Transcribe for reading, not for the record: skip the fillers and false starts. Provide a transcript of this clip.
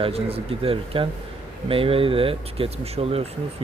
İhtiyacınızı giderirken meyveyi de tüketmiş oluyorsunuz.